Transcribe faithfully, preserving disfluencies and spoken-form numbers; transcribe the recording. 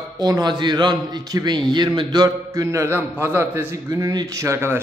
on Haziran iki bin yirmi dört günlerden pazartesi günün ilk işi arkadaşlar.